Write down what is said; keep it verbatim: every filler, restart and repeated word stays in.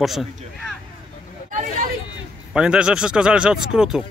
Pocznę. Pamiętaj, że wszystko zależy od skrótu.